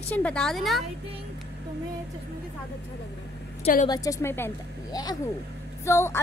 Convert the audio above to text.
बता देना। I think तुम्हें चश्मे के साथ अच्छा लग रहा है। चलो बस चश्मा ही पहनता हूँ। सो।